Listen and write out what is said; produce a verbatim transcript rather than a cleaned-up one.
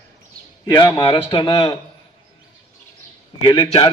या महाराष्ट्रानं गेले चार.